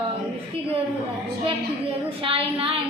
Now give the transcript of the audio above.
ఇస్కి పేరు, ఉపేక్ష పేరు, షాయినా.